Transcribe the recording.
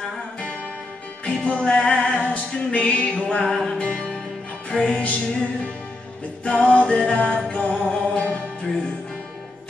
People asking me why I praise you with all that I've gone through.